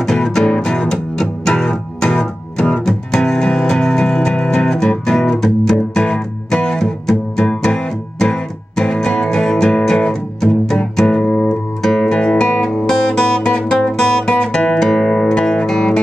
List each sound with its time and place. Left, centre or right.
0.0 s music: centre